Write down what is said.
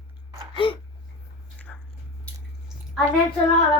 Annem sana araba.